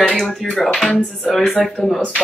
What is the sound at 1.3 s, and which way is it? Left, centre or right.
Speech, left.